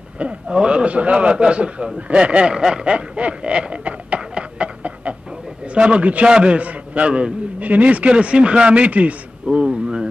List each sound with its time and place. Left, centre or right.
0.2 s a sound: right
0.7 s a man's voice: right
2.5 s snicker: centre
5.7 s a man's voice: right
7.6 s a man's voice: right
9.5 s a sound: right